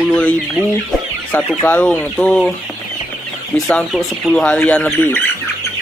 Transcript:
Satu karung itu bisa untuk 10 harian lebih.